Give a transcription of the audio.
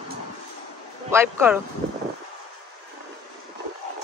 Wipe করো।